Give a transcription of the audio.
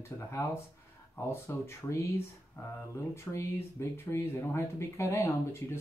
Into the house. Also trees, little trees, big trees. They don't have to be cut down, but you just